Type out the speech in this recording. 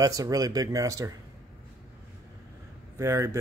That's a really big master. Very big.